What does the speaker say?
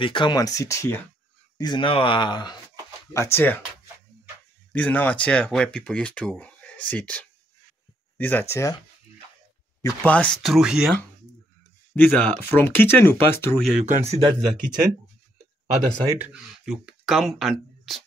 They come and sit here. This is now a chair. This is now a chair where people used to sit. This is a chair. You pass through here. These are from kitchen, you pass through here. You can see that's the kitchen. Other side, you come and